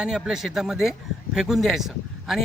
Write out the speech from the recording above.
आणि आपल्या शेतामध्ये फेकून द्यायचं आणि.